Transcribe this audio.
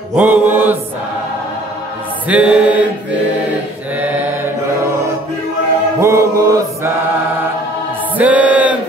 Woza zimfihlelo, woza.